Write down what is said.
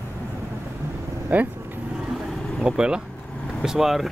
Eh? Ngopo lah? Wis wareg.